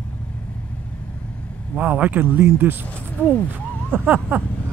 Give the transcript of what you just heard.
Wow, I can lean this. Whoa.